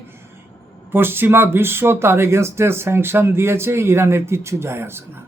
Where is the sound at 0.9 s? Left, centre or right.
Right.